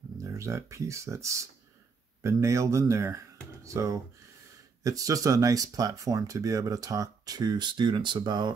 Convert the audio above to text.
And there's that piece that's been nailed in there. So it's just a nice platform to be able to talk to students about.